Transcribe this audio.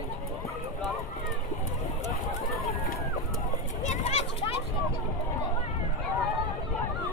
Нет, дальше, дальше.